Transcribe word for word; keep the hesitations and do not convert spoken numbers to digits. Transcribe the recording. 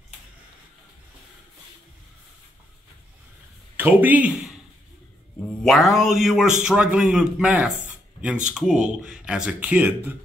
Kobe, while you were struggling with math in school as a kid,